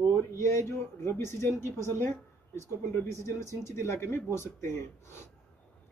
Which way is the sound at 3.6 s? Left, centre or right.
Left.